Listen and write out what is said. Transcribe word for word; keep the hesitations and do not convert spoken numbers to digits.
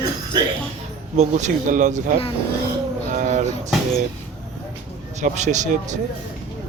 মঙ্গল Sikdar launch ঘাট, আর হচ্ছে সবশেষে হচ্ছে।